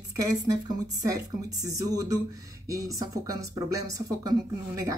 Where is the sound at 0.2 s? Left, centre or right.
Centre.